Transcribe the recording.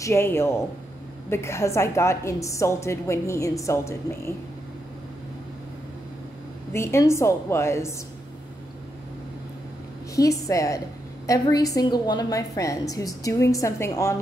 Jail because I got insulted when he insulted me. The insult was, he said, every single one of my friends who's doing something.